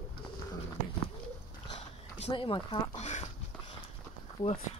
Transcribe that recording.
It's not in my car. Woof.